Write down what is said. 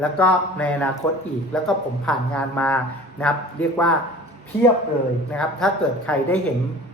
แล้วก็ในอนาคตอีก แล้วก็ผมผ่านงานมานะครับ เรียกว่าเพียบเลยนะครับ ถ้าเกิดใครได้เห็น